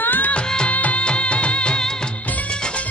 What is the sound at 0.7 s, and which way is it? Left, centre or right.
Music, left.